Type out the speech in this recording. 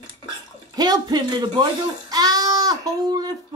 Help him, little boy. Don't. Ah, holy.